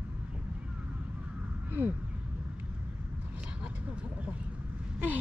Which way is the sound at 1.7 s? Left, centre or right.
Right.